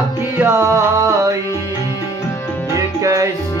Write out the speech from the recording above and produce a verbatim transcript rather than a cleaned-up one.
की I ये कैसी।